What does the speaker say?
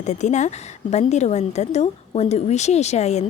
ದಿನ ಬಂದಿರುವಂಥದ್ದು ಒಂದು ವಿಶೇಷ ಎಂದು.